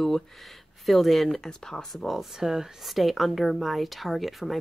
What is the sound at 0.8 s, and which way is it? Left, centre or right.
Speech, centre.